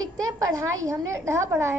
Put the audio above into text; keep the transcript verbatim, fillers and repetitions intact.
लिखते हैं पढ़ाई, हमने ढ पढ़ा है।